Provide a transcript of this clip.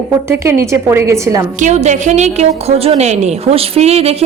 উপর থেকে নিচে পড়ে গেছিলাম। কেউ দেখেনি, কেউ খোঁজও নেয়নি। হুঁশ ফিরিয়ে দেখি।